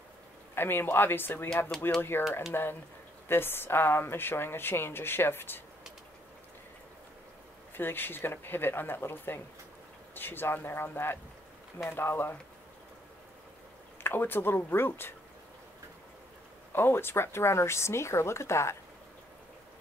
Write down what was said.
I mean, well, obviously we have the wheel here, and then this is showing a change, a shift. I feel like she's going to pivot on that little thing. She's on there on that mandala. Oh, it's a little root. Oh, it's wrapped around her sneaker. Look at that.